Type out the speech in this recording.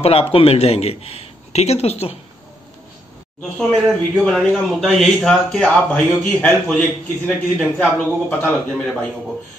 पर आपको मिल जाएंगे। ठीक है दोस्तों, मेरा वीडियो बनाने का मुद्दा यही था कि आप भाइयों की हेल्प हो जाए, किसी न किसी ढंग से आप लोगों को पता लग जाए मेरे भाइयों को।